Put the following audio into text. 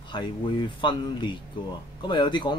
係會分裂嘅喎。咁啊有啲講。